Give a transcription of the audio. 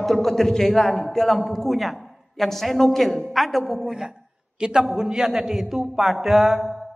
Abdul Qadir Jailani dalam bukunya yang saya nukil, ada bukunya. Kitab Ghunyah tadi itu pada